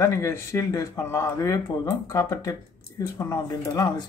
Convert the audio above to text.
நீங்கள் shield use பண்ணலாம், அதுவே போதும். Copper tape use பண்ணோம் அப்படின்றதெல்லாம் அவசியம்.